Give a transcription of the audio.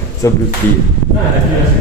Sono brutti.